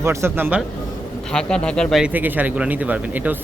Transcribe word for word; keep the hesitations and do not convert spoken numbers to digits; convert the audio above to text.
WhatsApp number. Dhaka, ঢাকার বাইরে থেকে শাড়িগুলো নিতে পারবেন। এটাও।